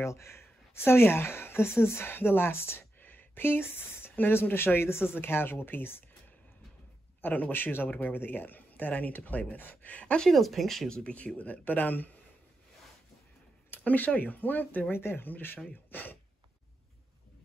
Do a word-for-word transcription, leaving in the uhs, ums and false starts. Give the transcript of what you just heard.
So yeah, this is the last piece, and I just want to show you, this is the casual piece. I don't know what shoes I would wear with it yet that I need to play with. Actually, those pink shoes would be cute with it, but um, let me show you. Well, they're right there. Let me just show you.